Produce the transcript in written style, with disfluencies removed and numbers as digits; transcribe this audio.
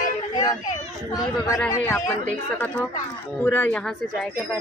पूरा चूड़ी वगैरह है, आप मन देख सकत हो। पूरा यहाँ से जाए के बाद।